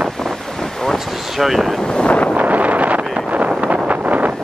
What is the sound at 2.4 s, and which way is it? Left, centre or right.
Wind noise, right.